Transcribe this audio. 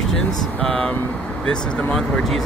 Christians, this is the month where Jesus